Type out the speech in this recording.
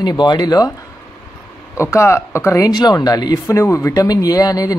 నీ బాడీలో ఒక రేంజ్లో ఉండాలి. ఇఫ్ నువ్వు విటమిన్ ఏ అనేది